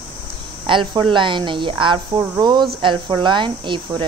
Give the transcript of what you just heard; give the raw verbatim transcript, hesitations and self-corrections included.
L for lion है ये, R for rose, L for lion, A for.